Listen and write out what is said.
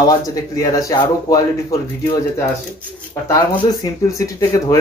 আওয়াজ যাতে ক্লিয়ার আসে, আরও কোয়ালিটিফুল ভিডিও যাতে আসে, আর তার মধ্যে সিম্পলসিটিটাকে ধরে।